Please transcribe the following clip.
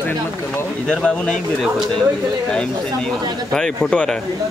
इधर बाबू नहीं ब्रेक होता है, टाइम से नहीं होता। भाई फोटो आ रहा है।